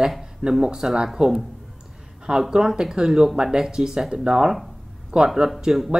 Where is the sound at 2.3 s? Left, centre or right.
Right.